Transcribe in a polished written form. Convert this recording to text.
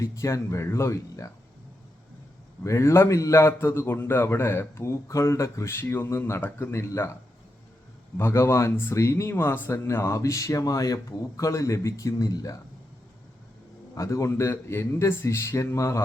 കുടിക്കാൻ വെള്ളമില്ല. വെള്ളമില്ലാത്തത് കൊണ്ട് അവിടെ പൂക്കളുടെ കൃഷിയൊന്നും നടക്കുന്നില്ല. ഭഗവാൻ ശ്രീനിവാസന് ആവശ്യമായ പൂക്കൾ ലഭിക്കുന്നില്ല. അതുകൊണ്ട് എന്റെ ശിഷ്യന്മാർ